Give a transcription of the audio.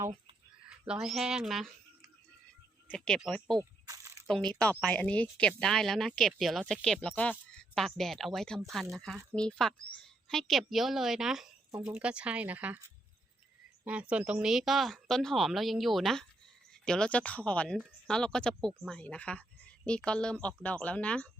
รอให้แห้งนะ จะเก็บเอาไว้ปลูก ตรงนี้ต่อไปอันนี้เก็บได้แล้วนะ เก็บเดี๋ยวเราจะเก็บแล้วก็ตากแดดเอาไว้ทำพันธุ์นะคะ มีฝัก ให้เก็บเยอะเลยนะ ตรงนู้นก็ใช่นะคะ ส่วนตรงนี้ก็ต้นหอมเรายังอยู่นะ เดี๋ยวเราจะถอนแล้วเราก็จะปลูกใหม่นะคะ นี่ก็เริ่มออกดอกแล้วนะ